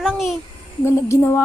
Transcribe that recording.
Lang eh. Ginawa.